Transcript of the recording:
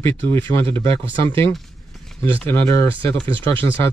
It to if you want to the back of something. And just another set of instructions how